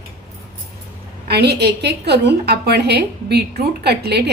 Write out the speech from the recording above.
आणि एक एक करून आपण हे बीटरूट कटलेट.